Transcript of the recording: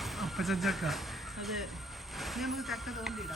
അപ്പച്ചൻ ചക്ക. അതെ, ഇനി നമുക്ക് ചക്ക തോണ്ടിയിടാം.